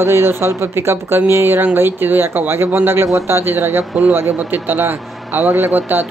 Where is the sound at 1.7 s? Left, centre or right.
Right.